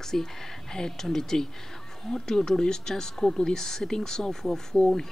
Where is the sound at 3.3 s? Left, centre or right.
Left.